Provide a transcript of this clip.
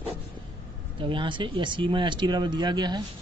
तब यहाँ से यह sigma ST बराबर दिया गया है।